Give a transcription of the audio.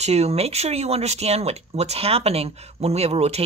To make sure you understand what's happening when we have a rotation.